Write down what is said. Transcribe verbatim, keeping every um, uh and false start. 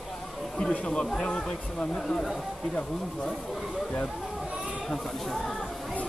Viele schon mal Ferrobex immer mit, Peter Rosenthal, der kannst du eigentlich nicht.